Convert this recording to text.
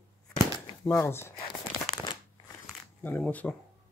مغز. مغز.